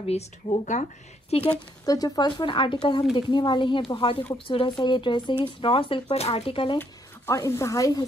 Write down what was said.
Waste होगा, ठीक है। तो जो first one article हम देखने वाले हैं, बहुत ही खूबसूरत सा ये ड्रेस है। ये रॉ सिल्क पर आर्टिकल है और इंतहाई।